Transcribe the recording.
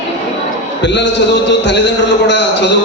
పిల్లలు చదువుతూ తల్లిదండ్రులు కూడా చదువు.